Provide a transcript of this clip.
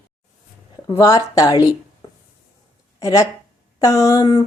Vartali. रक्तां।